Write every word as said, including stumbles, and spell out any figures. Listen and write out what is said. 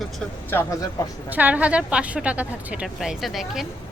হচ্ছে চার হাজার পাঁচশো টাকা। চার হাজার পাঁচশো টাকা থাকছে এটার প্রাইস। এটা দেখেন।